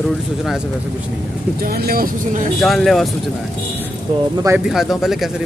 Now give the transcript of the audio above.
ज़रूरी सूचना, ऐसा वैसा कुछ नहीं है, जानलेवा सूचना है, जानलेवा सूचना है। तो मैं पाइप दिखाता हूँ पहले कैसे।